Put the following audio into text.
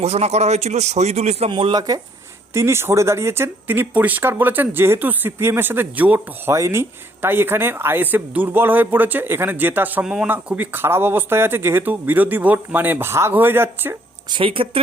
ঘোষণা করা হয়েছিল শহীদুল ইসলাম মোল্লাকে, তিনি সরে দাঁড়িয়েছেন। তিনি পরিষ্কার বলেছেন যেহেতু সিপিএমের সাথে জোট হয়নি তাই এখানে আইএসএফ দুর্বল হয়ে পড়েছে, এখানে জেতার সম্ভাবনা খুবই খারাপ অবস্থায় আছে, যেহেতু বিরোধী ভোট মানে ভাগ হয়ে যাচ্ছে, সেই ক্ষেত্রে।